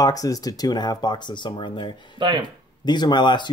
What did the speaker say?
Boxes to 2.5 boxes, somewhere in there. Damn. These are my last two.